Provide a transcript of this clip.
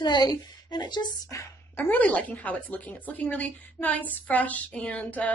Today, and it just, I'm really liking how it's looking. It's looking really nice, fresh, and